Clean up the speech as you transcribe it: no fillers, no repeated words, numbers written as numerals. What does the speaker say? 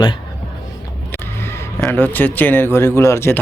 And হচ্ছে চেনের ঘড়িগুলোর যে।